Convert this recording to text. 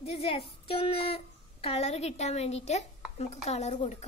ഇത് ജസ്റ്റ് ഒന്ന് കളർ കിട്ടാൻ വേണ്ടിയിട്ട് നമുക്ക് കളർ കൊടുക്കാം.